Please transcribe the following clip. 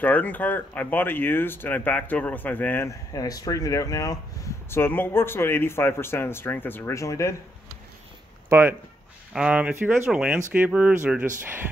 Garden cart, I bought it used and I backed over it with my van and I straightened it out now. So it works about 85% of the strength as it originally did. But if you guys are landscapers or just